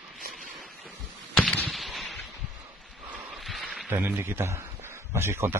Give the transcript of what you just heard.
Dan ini kita masih kontak.